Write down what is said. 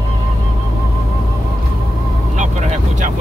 No, pero se escucha.